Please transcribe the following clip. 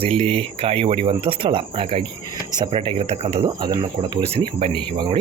ಇಲ್ಲಿ ಕಾಯಿ ಒಡೆಯುವಂಥ ಸ್ಥಳ, ಹಾಗಾಗಿ ಸಪ್ರೇಟ್ ಆಗಿರ್ತಕ್ಕಂಥದ್ದು. ಅದನ್ನು ಕೂಡ ತೋರಿಸ್ತೀನಿ ಬನ್ನಿ ಇವಾಗ ನೋಡಿ.